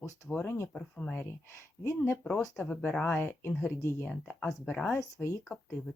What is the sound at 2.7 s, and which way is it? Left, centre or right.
Speech, left.